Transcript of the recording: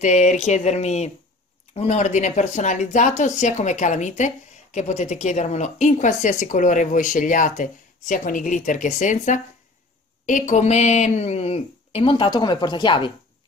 Richiedermi un ordine personalizzato sia come calamite, che potete chiedermelo in qualsiasi colore voi scegliate, sia con i glitter che senza, e come è montato come portachiavi.